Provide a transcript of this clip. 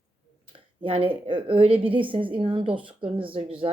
Yani öyle biriyseniz inanın dostluklarınız da güzel.